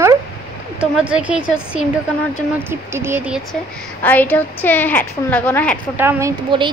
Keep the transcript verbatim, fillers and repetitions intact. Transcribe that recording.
তোমরা দেখেইছো সিম ঢোকানোর জন্য চিপটি দিয়ে দিয়েছে। আর এটা হচ্ছে হেডফোন লাগানো, হেডফোনটা আমি বলেই।